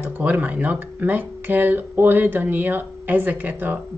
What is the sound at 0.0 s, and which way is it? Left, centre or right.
Speech, right.